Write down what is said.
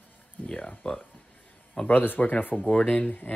Yeah, but my brother's working out for Gordon.